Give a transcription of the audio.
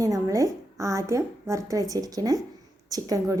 നമ്മൾ ആദ്യം വറുത്ത് വെച്ചിരിക്കുന്ന ചിക്കൻ കൂടി.